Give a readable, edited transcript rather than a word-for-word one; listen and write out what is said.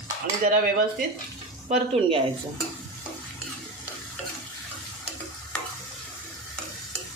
आणि जरा व्यवस्थित परतून घ्यायचं.